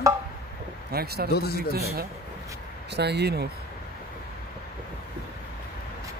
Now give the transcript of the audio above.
Maar ik sta er toch Dat is het niet tussen. Ik sta hier nog.